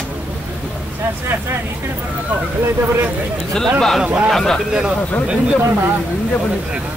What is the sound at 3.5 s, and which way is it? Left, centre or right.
Speech, centre.